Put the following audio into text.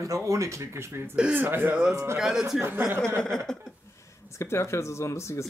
Ich noch ohne Klick gespielt zu der Zeit. Ja, das ist ein geiler Typ, ne? Es gibt ja aktuell so ein lustiges